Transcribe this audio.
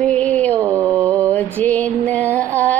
जिन।